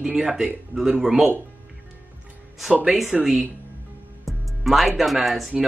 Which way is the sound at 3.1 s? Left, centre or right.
Centre.